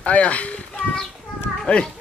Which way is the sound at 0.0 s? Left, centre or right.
Left.